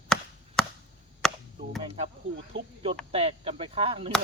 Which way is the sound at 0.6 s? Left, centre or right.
Centre.